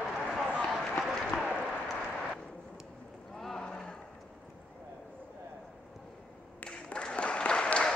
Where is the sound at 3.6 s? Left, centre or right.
Centre.